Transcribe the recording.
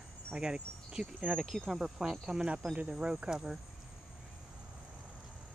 I got another cucumber plant coming up under the row cover.